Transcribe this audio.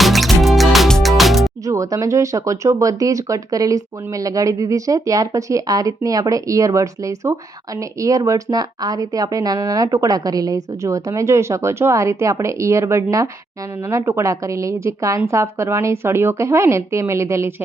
જુઓ, તમે જોઈ શકો છો, બધી જ કટ કરેલી સ્પૂન મેં લગાડી દીધી છે. ત્યાર પછી આ રીતની આપણે ઇયરબડ્સ લઈશું અને ઇયરબડ્સના આ રીતે આપણે નાના નાના ટુકડા કરી લઈશું. જુઓ, તમે જોઈ શકો છો, આ રીતે આપણે ઇયરબડના નાના નાના ટુકડા કરી લઈએ. જે કાન સાફ કરવાની સળીઓ કહેવાય ને, તે મેં લીધેલી છે.